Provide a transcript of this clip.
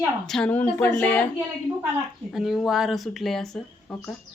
छान ऊन पडलंय. गेलं की भुका लागते. आणि वारं सुटलंय असं, हो का.